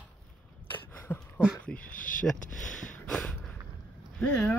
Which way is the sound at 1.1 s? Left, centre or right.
Left.